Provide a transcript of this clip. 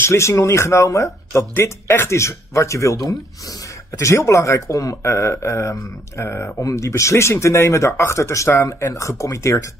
Beslissing nog niet genomen, dat dit echt is wat je wil doen. Het is heel belangrijk om die beslissing te nemen, daarachter te staan en gecommitteerd.